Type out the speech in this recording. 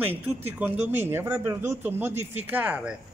In tutti i condomini avrebbero dovuto modificare.